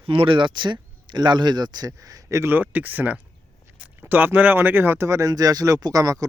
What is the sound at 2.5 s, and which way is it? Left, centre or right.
A man's voice, right.